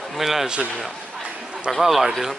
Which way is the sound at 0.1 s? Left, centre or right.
Centre.